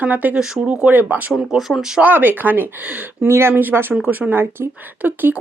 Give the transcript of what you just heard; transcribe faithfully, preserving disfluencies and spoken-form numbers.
থেকে শুরু করে বাসন কোসন সব এখানে, নিরামিষ বাসন কোসন আর কি। তো কী।